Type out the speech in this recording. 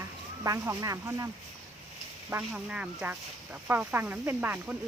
บังห้องน้ำเฮานำ บังห้องน้ำจากฝั่งนั้นเป็นบ้านคน